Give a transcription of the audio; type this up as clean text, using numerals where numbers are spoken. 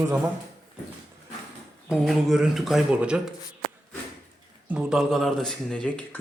Zaman buğulu görüntü kaybolacak. Bu dalgalar da silinecek.